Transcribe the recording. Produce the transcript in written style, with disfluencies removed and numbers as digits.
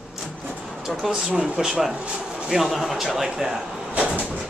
Door closes when we push a button. We all know how much I like that.